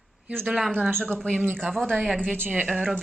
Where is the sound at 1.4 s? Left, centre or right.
Right.